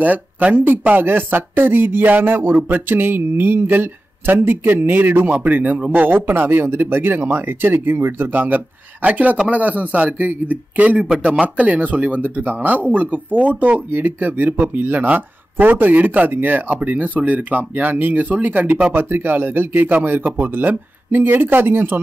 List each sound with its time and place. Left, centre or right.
0.0 s speech: right
0.8 s a sound: right
9.5 s speech: right
11.1 s speech: centre
11.4 s speech: right
18.9 s a sound: right